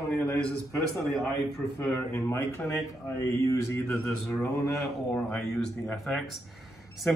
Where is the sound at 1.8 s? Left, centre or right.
Left.